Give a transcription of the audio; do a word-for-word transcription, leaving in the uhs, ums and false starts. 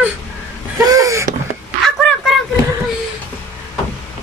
Ah, kurang, kurang, kurang.